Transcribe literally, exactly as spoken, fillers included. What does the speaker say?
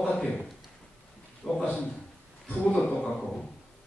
똑같아요. 똑같습니다. 투구도 똑같고.